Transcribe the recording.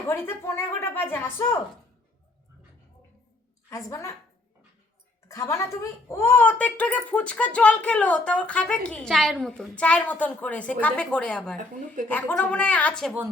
ঘড়িতে 10:45 বাজে, আসো। আসবে না? খাবা না তুমি? ও তো একটু আগে ফুচকা জল খেলো, তা ও খাবে কি? চায়ের মতন। চায়ের মতন করে সে কাপে করে আবার। এখনো মনে হয় আছে বন্ধু।